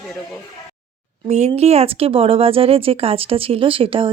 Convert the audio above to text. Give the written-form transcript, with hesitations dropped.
বেরোবো। মেনলি আজকে বড়বাজারে যে কাজটা ছিল সেটা।